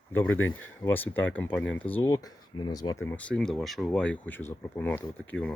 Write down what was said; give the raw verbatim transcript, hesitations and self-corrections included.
Добрий день, вас вітає компанія МТЗОК. Мене звати Максим. До вашої уваги хочу запропонувати отакий у нас.